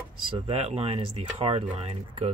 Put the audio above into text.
So that line is the hard line. It goes